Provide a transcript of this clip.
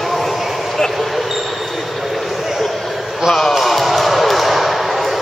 Wow.